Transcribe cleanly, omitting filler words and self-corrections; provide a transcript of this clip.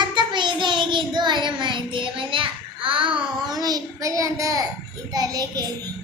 അന്നത്തെ പേര് എനിക്ക് ഇതുവരെ മാറ്റില്ല. പിന്നെ ആ ഓണം ഇപ്പോഴും എന്റെ ഈ തലയിൽ കയറി.